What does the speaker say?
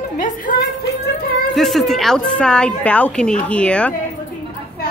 This is the outside balcony here.